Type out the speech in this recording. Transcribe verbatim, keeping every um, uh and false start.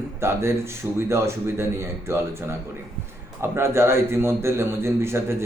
তাদের সুবিধা অসুবিধা নিয়ে একটু আলোচনা করি। আপনারা যারা ইতিমধ্যে লেমোজিন ভিসাতে।